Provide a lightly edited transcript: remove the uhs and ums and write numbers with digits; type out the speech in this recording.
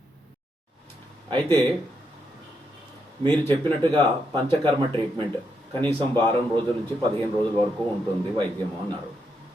అయితే మీరు చెప్పినట్టుగా పంచకర్మ ట్రీట్మెంట్ కనీసం వారం రోజుల నుంచి 15 రోజుల వరకు ఉంటుంది వైద్యము అన్నారు.